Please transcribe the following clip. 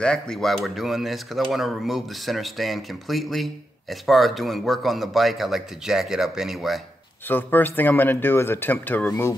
Exactly why we're doing this, because I want to remove the center stand completely. As far as doing work on the bike, I like to jack it up anyway. So the first thing I'm going to do is attempt to remove